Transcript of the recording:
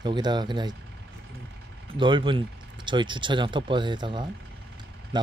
여기다가 그냥 넓은 저희 주차장 텃밭에다가.